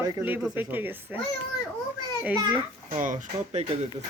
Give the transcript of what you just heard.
লেবু পেকে গেছে, এই যে। হ্যাঁ, সব পেকে যেতেছে।